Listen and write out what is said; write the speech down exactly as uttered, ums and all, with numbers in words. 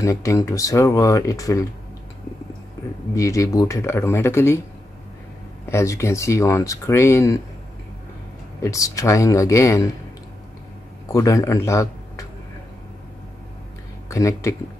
Connecting to server, it will be rebooted automatically. As you can see on screen, it's trying again, couldn't unlock connecting.